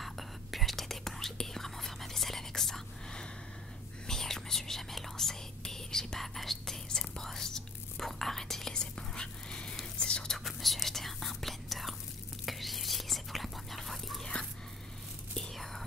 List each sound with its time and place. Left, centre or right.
0.0 s whispering: centre
10.3 s whispering: centre
14.2 s a sound: centre
15.5 s whispering: centre